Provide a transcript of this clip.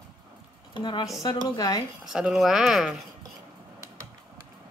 Kena rasa dulu, guys. Rasa dulu ah.